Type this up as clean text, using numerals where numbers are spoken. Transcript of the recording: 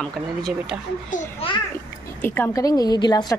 करने दीजिए बेटा। एक काम करेंगे, ये गिलास रख।